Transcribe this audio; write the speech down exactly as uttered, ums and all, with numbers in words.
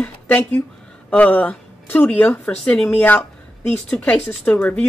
Thank you, uh, TUDIA, for sending me out these two cases to review.